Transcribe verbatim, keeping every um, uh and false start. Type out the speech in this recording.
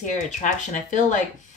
Here, attraction. I feel like